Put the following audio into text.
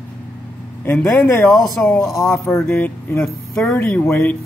And then they also offered it in a 30 weight.